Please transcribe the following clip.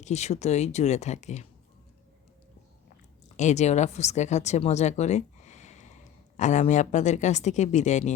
সুতোই জুড়ে থাকে। এই যে ওরা ফুচকা খাচ্ছে মজা করে, আর আমি আপনাদের কাছ থেকে বিদায় নিয়ে।